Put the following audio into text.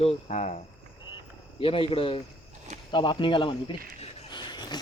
हा. ये ना इकडं. तो बाप निघाला म्हणून इकडे.